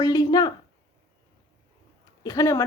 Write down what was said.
করলি না? এখানে আমার।